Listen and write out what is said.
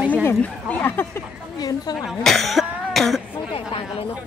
ไม่เห็น ต้องยืนข้างหลัง มันแตกต่างกันเลยนะ